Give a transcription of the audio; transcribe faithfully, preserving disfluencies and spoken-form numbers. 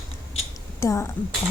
त्या.